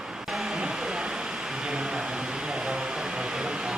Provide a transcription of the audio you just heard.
จริงๆมันอาจจะมีเนี่ยเราต้องคอยใช้น้ำตา